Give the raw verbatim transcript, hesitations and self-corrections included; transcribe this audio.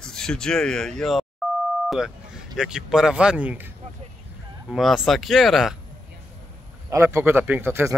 Co się dzieje? Ja p***le. Jaki parawaning. Masakiera. Ale pogoda piękna, to jest.